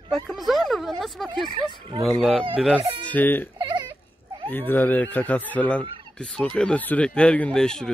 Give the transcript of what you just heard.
Bakımı zor mu bunun? Nasıl bakıyorsunuz? Valla biraz şey idrarı, kakası falan pis kokuyor da sürekli her gün değiştiriyor.